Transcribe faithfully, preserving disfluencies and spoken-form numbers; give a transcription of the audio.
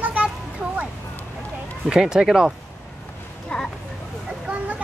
Look at the toy. Okay. You can't take it off. Let's go and look.